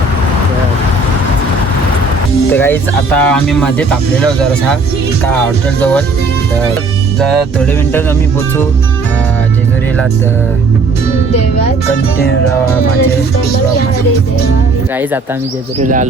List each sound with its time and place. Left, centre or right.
2.5 s speech: centre
15.8 s speech: right